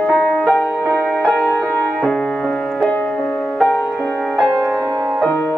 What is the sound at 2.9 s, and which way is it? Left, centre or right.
Music, left.